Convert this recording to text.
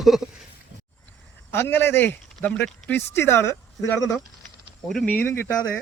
അങ്ങനെ ദേ നമ്മുടെ ട്വിസ്റ്റ് ഇതാണ്. ഇത് കാണുന്നുണ്ടോ? ഒരു മീനും കിട്ടാതെ.